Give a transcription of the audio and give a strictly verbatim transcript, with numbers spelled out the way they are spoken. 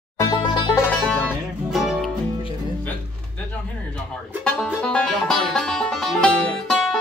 John Henry? Is that, is that John Henry or John Hardy? John Hardy. Yeah.